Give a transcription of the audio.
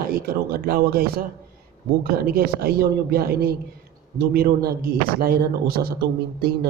Karong adlaw guys ha. Buga ni guys, ayaw niyo biyahe ni numero na gi-slide na usa sa atong maintain.